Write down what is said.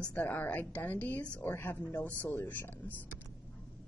That are identities or have no solutions.